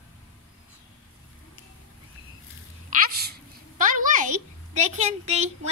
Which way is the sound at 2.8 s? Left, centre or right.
Right.